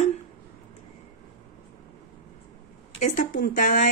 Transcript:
Esta puntada